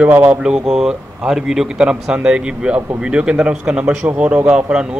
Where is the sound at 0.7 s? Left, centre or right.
Centre.